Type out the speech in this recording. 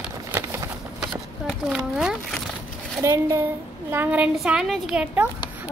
பார்த்துக்கோங்க. நாங்கள் ரெண்டு சாண்ட்விச் கேட்டோம்.